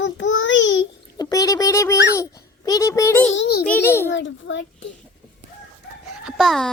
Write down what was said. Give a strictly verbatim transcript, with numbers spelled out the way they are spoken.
പോയി. പിടി പിടി പിടി പിടി പിടി പിടി. അപ്പാ.